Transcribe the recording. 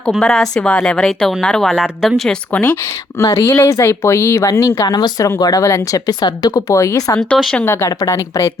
కుంభరాశి వాళ్ళు ఎవరైతే ఉన్నారో వాళ్ళు అర్థం చేసుకొని రియలైజ్ అయిపోయి ఇవన్నీ ఇంకా అనవసరం గొడవలు అని చెప్పి సర్దుకుపోయి సంతోషంగా గడపడానికి ప్రయత్నం.